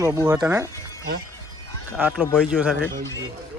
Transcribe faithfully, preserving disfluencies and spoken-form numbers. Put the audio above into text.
બબુ હતા ને, આટલો ભઈ ગયો સાથે.